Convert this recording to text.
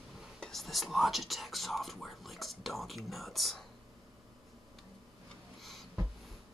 Because this Logitech software licks donkey nuts.